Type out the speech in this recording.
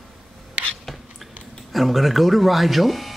And I'm going to go to Rigel.